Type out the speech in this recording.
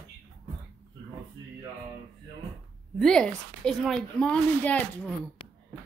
This is my mom and dad's room.